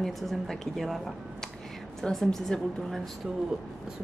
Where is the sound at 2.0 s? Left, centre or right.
Centre.